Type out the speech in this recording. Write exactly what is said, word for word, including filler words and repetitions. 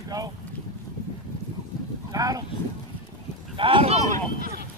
Go. Got him. Got him.